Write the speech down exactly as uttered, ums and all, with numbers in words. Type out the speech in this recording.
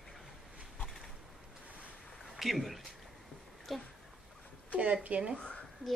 Kimberly. ¿Qué? ¿Qué edad tienes?